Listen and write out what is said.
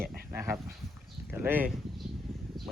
นะครับ ก็เลย